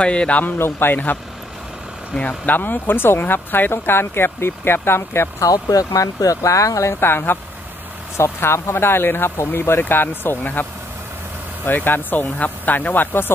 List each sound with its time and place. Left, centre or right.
0.0 s a man's voice: left
0.6 s speech: left
2.1 s speech: left
5.9 s speech: left
7.0 s speech: left
8.4 s speech: left